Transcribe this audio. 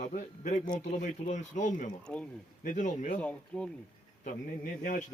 Abi direkt montalamayı tuğlanın üstüne olmuyor mu? Olmuyor. Neden olmuyor? Sağlıklı olmuyor. Tamam, ne açıdan?